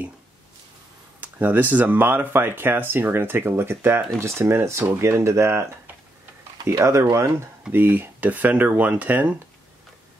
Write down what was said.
Now this is a modified casting. We're going to take a look at that in just a minute, so we'll get into that. The other one, the Defender 110.